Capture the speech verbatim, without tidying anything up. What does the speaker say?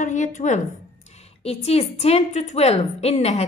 هي twelve. It is ten to twelve، إنها.